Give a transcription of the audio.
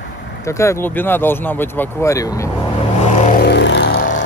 Какая глубина должна быть в аквариуме?